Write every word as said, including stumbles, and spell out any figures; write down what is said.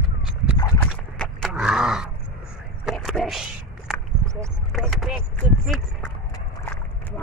Wow. Big fish. Big, big, big, big fish.